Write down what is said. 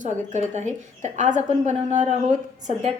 स्वागत करत आहे. तर आज आपण बनवणार आहोत सध्या.